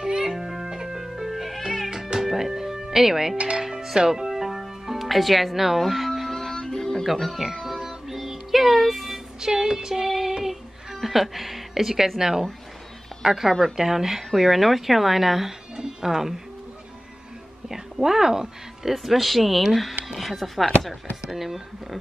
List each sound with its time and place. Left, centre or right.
0.2 s music: centre
1.9 s music: centre
3.3 s speech: right
3.8 s music: centre
9.4 s music: centre
10.0 s child singing: centre
10.3 s music: centre
12.2 s speech: centre
15.7 s music: centre
17.6 s speech: centre